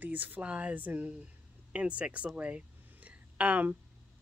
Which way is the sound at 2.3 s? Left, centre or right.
Centre.